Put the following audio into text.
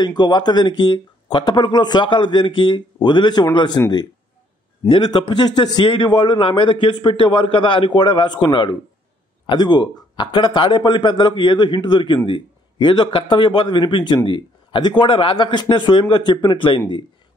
ఇంకో వార్త దేనికి, కొత్త పలుకులో శోకాలు దేనికి, వదిలేసి ఉండాల్సింది. నేను తప్పు చేస్తే సిఐడి వాళ్ళు నా మీద కేసు పెట్టేవారు కదా అని కూడా రాసుకున్నాడు. అదిగో అక్కడ తాడేపల్లి పెద్దలకు ఏదో హింటు దొరికింది, ఏదో కర్తవ్య బోధ వినిపించింది. అది కూడా రాధాకృష్ణే స్వయంగా చెప్పినట్లయింది.